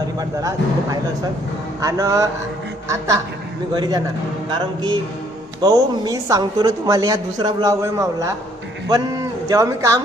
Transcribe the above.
हरिपाठ झाला, तुम्ही पाहिलं असेल. आणि आता मी घरी जाणार, कारण की भाऊ मी सांगतो ना तुम्हाला, ह्या दुसरा ब्लॉग आहे मावला, पण जेव्हा मी काम.